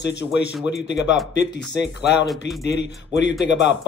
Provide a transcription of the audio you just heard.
Situation? What do you think about 50 Cent clowning P. Diddy? What do you think about